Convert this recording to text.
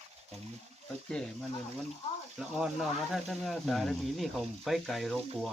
ผมไปแจ้มันเนี่ย มันละอ่อนเนาะ มาทัศนศึกษา แล้วปีนี้เขาไปไกล เขากั๋ว